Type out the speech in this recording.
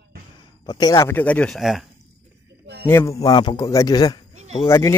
Petiklah pucuk gajus. Ya. Ni pokok gajus ya. Pokok gajus ni.